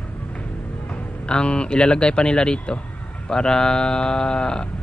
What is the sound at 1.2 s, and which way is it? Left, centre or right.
Speech, left.